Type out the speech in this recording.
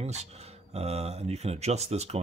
And you can adjust this going